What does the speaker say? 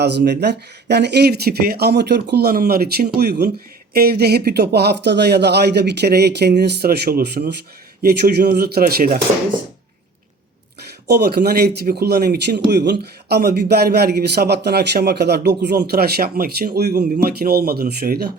Lazım dediler. Yani ev tipi amatör kullanımlar için uygun. Evde Happy Top'u haftada ya da ayda bir kereye kendiniz tıraş olursunuz. Ya çocuğunuzu tıraş edersiniz. O bakımdan ev tipi kullanım için uygun. Ama bir berber gibi sabahtan akşama kadar 9-10 tıraş yapmak için uygun bir makine olmadığını söyledi.